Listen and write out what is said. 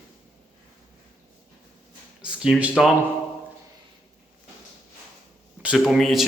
Z kimś tam. Przypomnijcie.